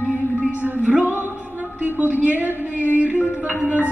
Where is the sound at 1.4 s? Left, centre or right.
Right.